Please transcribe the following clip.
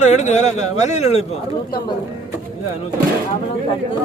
எடுங்க, வலையில் இப்போ. 150. இல்லை, 150. அவ்வளோ.